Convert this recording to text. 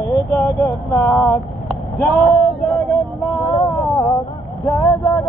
Jagannath, Jai Jagannath, Jai Jagannath.